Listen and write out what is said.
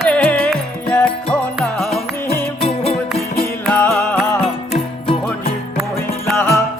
এখন আমি বুঝিলাম, গরিব বইলা।